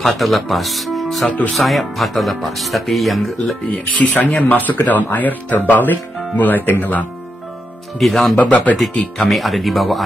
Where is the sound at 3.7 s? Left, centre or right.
Left.